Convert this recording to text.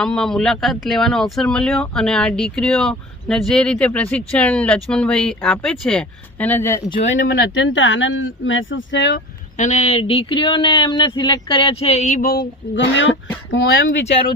ગામમાં મુલાકાત લેવાનો અવસર મળ્યો અને આ દીકરીઓને જે રીતે પ્રશિક્ષણ લક્ષ્મણભાઈ આપે છે એને જોઈને મને અત્યંત આનંદ મહેસૂસ થયો અને દીકરીઓને એમને સિલેક્ટ કર્યા છે એ બહુ ગમ્યો. હું એમ વિચારું.